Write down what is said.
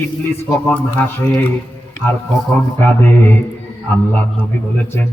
ইবলিস কখন হাসে আর কখন কাঁদে? আল্লাহ নবী বলেছেন।